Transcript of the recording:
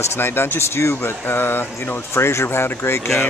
Tonight, not just you, but you know, Frazier had a great game.